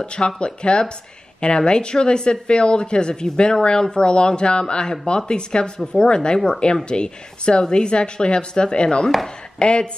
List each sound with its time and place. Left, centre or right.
0.0 s speech: left